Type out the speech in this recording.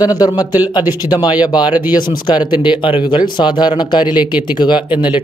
സനാതനധർമ്മത്തിൽ അധിഷ്ഠിതമായ ഭാരതീയ സംസ്കാരത്തിന്റെ അറിവുകൾ സാധാരണക്കാരിലേക്ക് എത്തിക്കുക എന്ന.